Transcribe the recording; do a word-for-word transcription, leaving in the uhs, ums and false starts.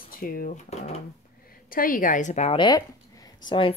To um, tell you guys about it. So I